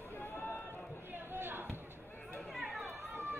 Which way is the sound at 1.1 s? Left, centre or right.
Right.